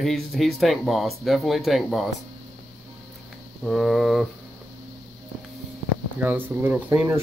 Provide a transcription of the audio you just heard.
He's tank boss, definitely tank boss. Got us a little cleaner.